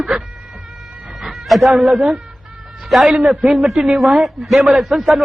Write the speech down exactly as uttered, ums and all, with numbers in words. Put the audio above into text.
અટાણ લગન સ્ટાઇલ ને ફિલ્મ ની વાહે મેં મારા સંસારનો.